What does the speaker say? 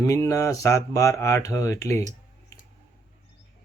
જમીનના 7 12 8 એટલે.